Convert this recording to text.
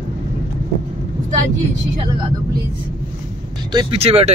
उस्ताद जी शीशा लगा दो प्लीज। तो ये पीछे बैठे।